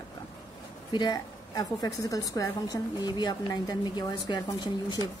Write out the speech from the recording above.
आपका। फिर है f of x equal square function, ये भी आपने 9th 10th में किया हुआ है, square function U shape.